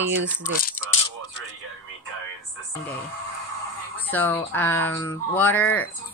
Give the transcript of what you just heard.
Use this day. So water.